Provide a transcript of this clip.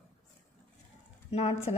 Knots எல்லாம்.